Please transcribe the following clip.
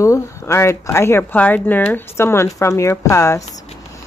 All right, I hear partner, someone from your past.